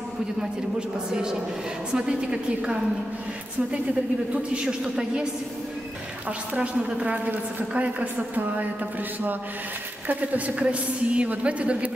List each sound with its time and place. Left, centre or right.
0.4 s a man's voice: centre
4.3 s a woman's voice: right
10.0 s a woman's voice: right